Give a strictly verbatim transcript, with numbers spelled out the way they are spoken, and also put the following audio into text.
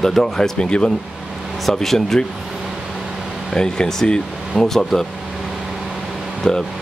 The dog has been given sufficient drip, and you can see most of the, the